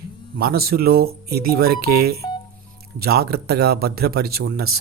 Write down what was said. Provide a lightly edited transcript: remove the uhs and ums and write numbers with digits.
మనసులో ఇదివరకే జాగ్రత్తగా భద్రపరిచి ఉన్న.